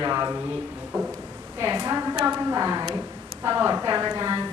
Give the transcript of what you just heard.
ยามิ แก่ข้าพเจ้าทั้งหลาย ตลอดกาลนาน